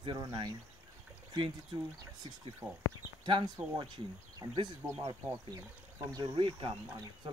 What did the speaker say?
09 22 64. Thanks for watching, and this is Boma reporting from the Recam and